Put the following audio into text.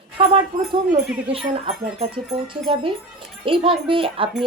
সবার প্রথম নোটিফিকেশান আপনার কাছে পৌঁছে যাবে। এইভাবে আপনি।